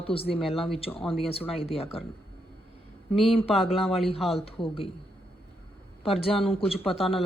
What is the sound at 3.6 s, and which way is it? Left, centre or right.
Speech, left.